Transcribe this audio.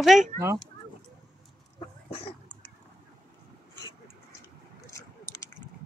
No.